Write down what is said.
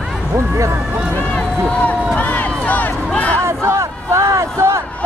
Вон Лена, вон Лена. Позор! Позор!